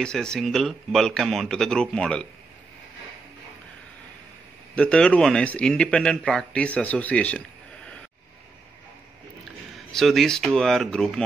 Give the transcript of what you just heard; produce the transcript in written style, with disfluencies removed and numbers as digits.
A single bulk amount to the group model. The third one is Independent Practice Association. So these two are group